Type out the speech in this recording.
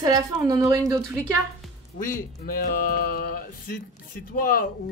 À la fin, on en aurait une dans tous les cas. Oui, mais si toi ou...